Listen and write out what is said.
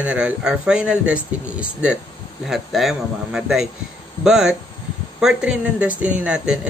Our final destiny is death. Lahat tayo mamamatay. But, part rin ng destiny natin.